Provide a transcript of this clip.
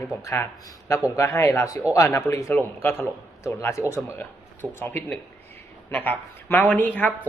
ที่ผมคาด แล้วผมก็ให้ลาซิโอนาโปลีถล่มก็ถล่มส่วนลาซิโอเสมอถูก2ผิด1นะครับ มาวันนี้ครับ